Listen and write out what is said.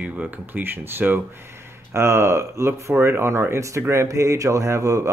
Completion. So look for it on our Instagram page. I'll have a